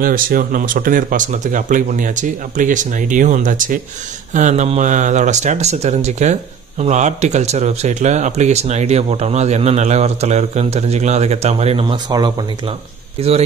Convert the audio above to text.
விஷயம், நம்ம சொட்டு நீர் பாசனத்துக்கு அப்ளை பண்ணியாச்சு, அப்ளிகேஷன் ஐடியும் வந்தாச்சு. நம்ம அதோட ஸ்டேட்டஸை தெரிஞ்சுக்க நம்மளோட ஹார்டிகல்ச்சர் வெப்சைட்டில் அப்ளிகேஷன் ஐடியா போட்டோம்னா அது என்ன நிலவரத்தில் இருக்குதுன்னு தெரிஞ்சுக்கலாம். அதுக்கேற்ற மாதிரி நம்ம ஃபாலோ பண்ணிக்கலாம். இதுவரை.